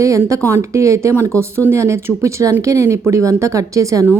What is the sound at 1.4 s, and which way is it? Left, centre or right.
A woman's voice, right.